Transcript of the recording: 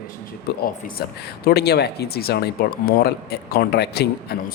Relationship officer തുടങ്ങിയ വാക്കൻസീസാണ് ഇപ്പോൾ moral contracting announce.